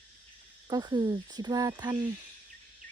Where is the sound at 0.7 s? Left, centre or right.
Centre.